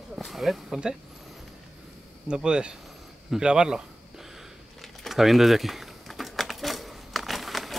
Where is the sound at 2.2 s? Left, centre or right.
Centre.